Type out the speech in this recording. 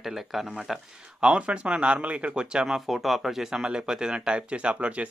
లెక్క అనమాట. అవును ఫ్రెండ్స్, మనం నార్మల్గా ఇక్కడికి వచ్చామా, ఫోటో అప్లోడ్ చేసామా, లేకపోతే ఏదైనా టైప్ చేసి అప్లోడ్ చేసామా.